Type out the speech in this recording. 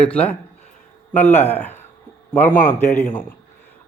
நல்ல வருமானம் தேடிக்கணும்.